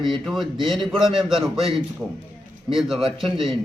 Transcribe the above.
దేనికి కూడా మేము దాన్ని ఉపయోగించుకోము, మీరు రక్షణ చేయండి.